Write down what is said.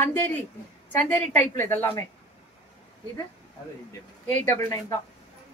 சந்தேரி டைப்ல இதெல்லாமே. இது 899 தான்.